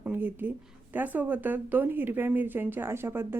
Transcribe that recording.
घेतली. त्यासोबतच 2 हिरव्या मिरच्यांच्या अशा पद्धतीने.